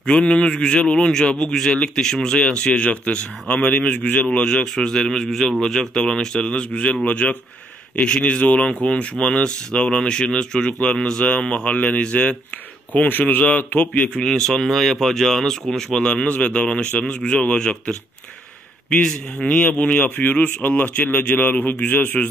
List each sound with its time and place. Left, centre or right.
0.0 s a man's voice: centre
4.6 s a man's voice: centre; by 14.1 s left
14.1 s a man's voice: centre; by 22.3 s left